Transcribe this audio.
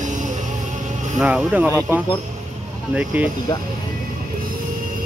Nah, udah nggak apa-apa. Nike 3.